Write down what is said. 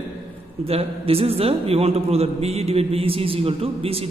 This is the, we want to prove that BE divided by EC is equal to BC.